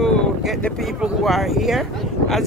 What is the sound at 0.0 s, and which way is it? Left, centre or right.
Wind noise, centre.